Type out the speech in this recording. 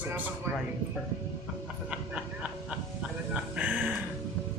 Subscriber.